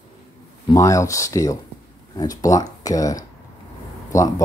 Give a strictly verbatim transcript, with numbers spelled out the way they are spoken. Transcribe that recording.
Mild steel. And it's black, uh, black.